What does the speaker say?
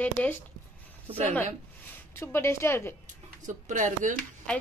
Taste சூப்பராக இருக்கு. Super டேஸ்ட்டாக இருக்குது. சூப்பராக இருக்குது.